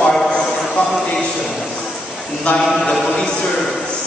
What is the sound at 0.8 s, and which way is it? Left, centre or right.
Speech, left.